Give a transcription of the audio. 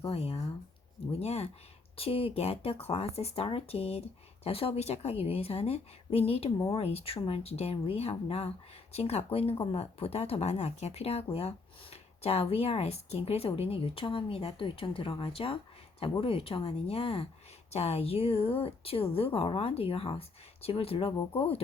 이거예요. 뭐냐? To get the class started. 자, 수업이 시작하기 위해서는 we need more instruments than we have now. 지금 갖고 있는 것보다 더 많은 악기가 필요하고요. 자, we are asking. 그래서 우리는 요청합니다. 또 요청 들어가죠. 자, 뭐를 요청하느냐? 자, you to look around your house. 집을 둘러보고.